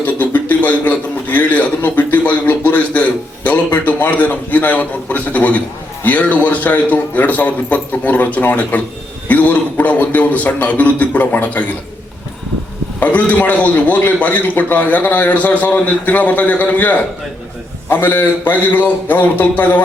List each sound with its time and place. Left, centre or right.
0.0 s a sound: left
9.3 s a man's voice: left
13.0 s a man's voice: left